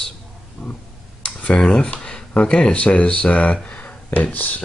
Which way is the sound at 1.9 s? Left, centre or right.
Left.